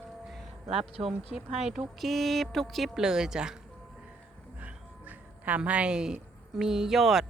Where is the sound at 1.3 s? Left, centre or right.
Centre.